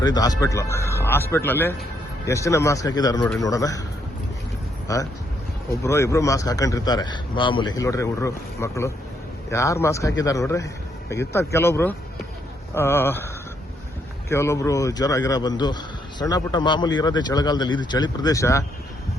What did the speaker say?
ಇದು ಹಾಸ್ಪಿಟ್ಲಲ್ಲಿ ಎಷ್ಟು ಜನ ಮಾಸ್ಕ್ ಹಾಕಿದ್ದಾರೆ ನೋಡ್ರಿ, ನೋಡೋಣ. ಒಬ್ರು ಇಬ್ರು ಮಾಸ್ಕ್ ಹಾಕೊಂಡಿರ್ತಾರೆ ಮಾಮೂಲಿ. ಇಲ್ಲಿ ನೋಡ್ರಿ, ಹುಡ್ರು ಮಕ್ಕಳು ಯಾರು ಮಾಸ್ಕ್ ಹಾಕಿದ್ದಾರೆ ನೋಡ್ರಿ. ಇರ್ತಾರೆ ಕೆಲವೊಬ್ರು. ಕೆಲವೊಬ್ರು ಜ್ವರ ಗಿರ ಬಂದು ಸಣ್ಣ ಪುಟ್ಟ ಮಾಮೂಲಿ ಇರೋದೇ ಚಳಿಗಾಲದಲ್ಲಿ. ಇದು ಚಳಿ ಪ್ರದೇಶ.